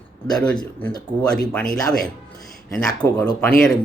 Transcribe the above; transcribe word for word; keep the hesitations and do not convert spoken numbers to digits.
દરરોજ કૂવાથી પાણી લાવે અને આખો ઘડો પાણીયારે.